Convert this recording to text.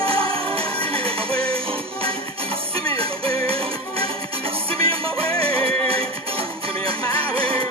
See me on my way. See me on my way. See me on my way. See me on my way.